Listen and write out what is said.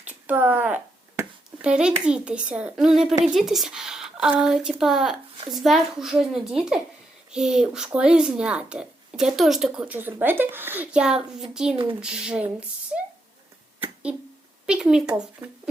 Типа, передітися. Ну, не передітися, а типа зверху щось надіти і у школі зняти. Я теж так хочу зробити. Я вдіну джинси і пікмі кофту.